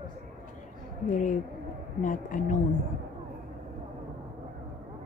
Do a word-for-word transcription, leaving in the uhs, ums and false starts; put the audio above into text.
Very not unknown.